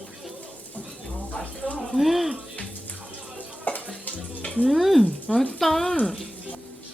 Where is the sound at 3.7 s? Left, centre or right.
Left.